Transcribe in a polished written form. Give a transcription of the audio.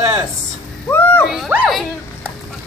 S. Woo! Woo!